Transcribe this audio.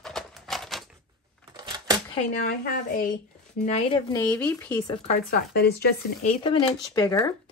Okay, now I have a Night of Navy piece of cardstock that is just an eighth of an inch bigger.